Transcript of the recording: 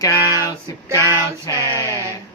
99 แชร์